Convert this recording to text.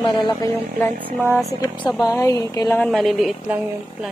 Malalaki yung plants. Masikip sa bahay. Kailangan maliliit lang yung plants.